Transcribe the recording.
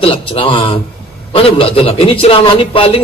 Telap ceramah. Mana pula telap? Ini ceramah ini paling